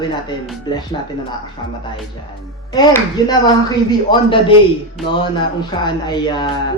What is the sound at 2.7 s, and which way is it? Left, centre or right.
Speech, centre.